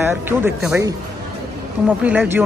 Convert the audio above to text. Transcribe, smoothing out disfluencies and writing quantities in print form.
यार, क्यों देखते हैं भाई, तुम अपनी लाइफ जियो।